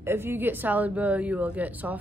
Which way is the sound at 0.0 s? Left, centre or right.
Centre.